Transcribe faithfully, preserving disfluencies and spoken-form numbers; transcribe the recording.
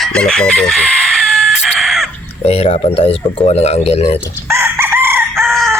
Manok mga bossing. Mahihirapan tayo sa pagkuha ng angle na ito.